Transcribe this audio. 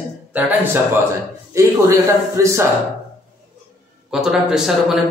তার একটা হিসাব পাওয়া যায়। এই করে একটা প্রেসার, কতটা প্রেসার ওখানে।